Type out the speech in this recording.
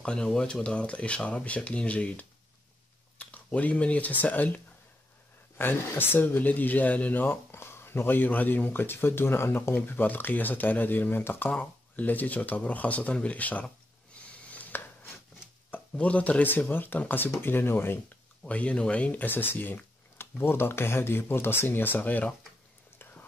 قنوات ودارة الإشارة بشكل جيد. ولمن يتساءل عن السبب الذي جعلنا نغير هذه المكثفات دون أن نقوم ببعض القياسات على هذه المنطقة التي تعتبر خاصة بالإشارة. بوردة الريسيفر تنقسم إلى نوعين، وهي نوعين أساسيين. بوردة كهذه، بوردة صينية صغيرة.